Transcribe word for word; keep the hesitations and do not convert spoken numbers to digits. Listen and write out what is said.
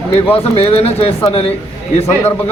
మీకోసం ఏదైనా చేస్తానని ఈ సందర్భంగా.